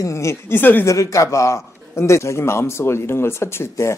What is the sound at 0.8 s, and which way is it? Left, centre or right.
A man's voice, left.